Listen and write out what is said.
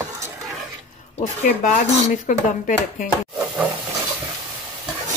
उसके बाद हम इसको दम पे रखेंगे।